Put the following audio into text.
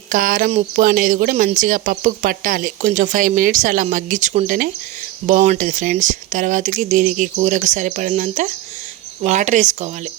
కారం ఉప్పు అనేది కూడా మంచిగా పప్పుకు పట్టాలి. కొంచెం 5 మినిట్స్ అలా మగ్గించుకుంటేనే బాగుంటుంది ఫ్రెండ్స్. తర్వాతకి దీనికి కూరకు సరిపడినంత వాటర్ వేసుకోవాలి.